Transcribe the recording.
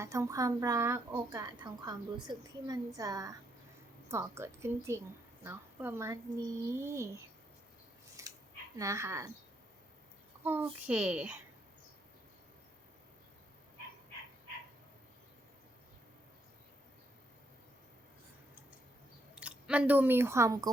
ทางความรักโอกาสทางความรู้สึกที่มันจะ ก่อเกิดขึ้นจริงเนาะประมาณนี้ นะคะ โอเค มันดูมีความกั